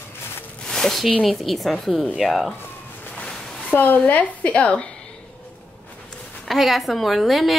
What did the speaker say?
But she needs to eat some food, y'all. So let's see. Oh, I got some more lemon.